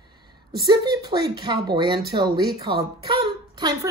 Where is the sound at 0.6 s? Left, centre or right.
Centre.